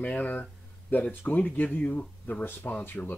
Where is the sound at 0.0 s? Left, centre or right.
Left.